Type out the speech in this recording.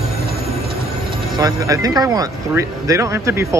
So I think I want three. They don't have to be full.